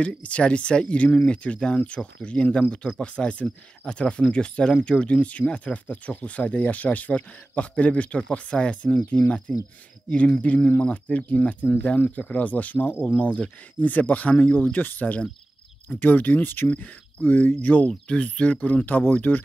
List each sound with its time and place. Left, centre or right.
0.2 s speech: left
13.2 s speech: left
17.8 s speech: left